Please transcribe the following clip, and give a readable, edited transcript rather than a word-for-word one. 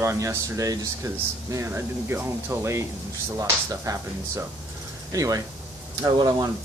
On yesterday just because, man, I didn't get home till late and just a lot of stuff happened. So anyway, what I wanted